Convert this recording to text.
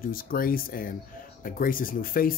Grace and Grace's new face.